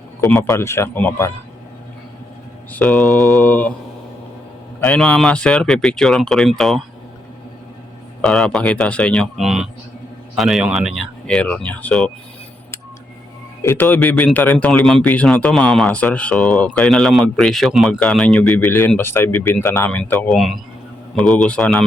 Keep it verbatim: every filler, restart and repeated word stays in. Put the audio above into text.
Kumapal siya, kumapal. So ayun mga master, pipicturean ko rin to para pakita sa inyo kung ano yung ano niya, error niya. So ito, ibibenta rin tong limang piso na to mga master. So kayo na lang magpresyo kung magkano nyo bibilhin. Basta ibibenta namin to kung magugustuhan namin.